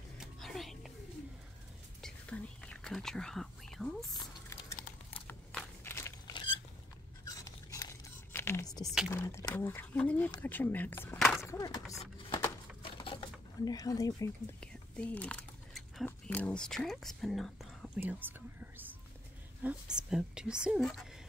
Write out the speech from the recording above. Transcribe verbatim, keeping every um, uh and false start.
All right. Too funny. You've got your Hot Wheels. Nice to see them at the Dollar Tree. And then you've got your Matchbox cars. Wonder how they were able to get the Hot Wheels tracks, but not the Hot Wheels cars. Oh, spoke too soon.